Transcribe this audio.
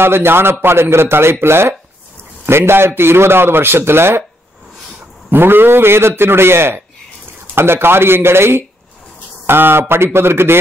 ஞானப்பால் என்கிற தலைப்புல 2020வது வருஷத்துல முழு வேதத்தினுடைய அந்த காரியங்களை படிப்பதற்கு.